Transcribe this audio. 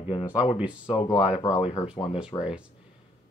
Goodness, I would be so glad if Riley Herbst won this race.